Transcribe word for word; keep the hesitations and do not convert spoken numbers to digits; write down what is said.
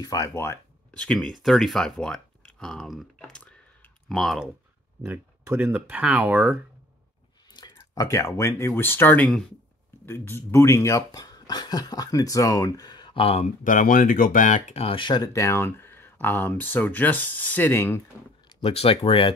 Five watt, excuse me, thirty-five watt um, model. I'm gonna put in the power. Okay, when it was starting booting up on its own, um, but I wanted to go back, uh, shut it down. Um, so just sitting, looks like we're at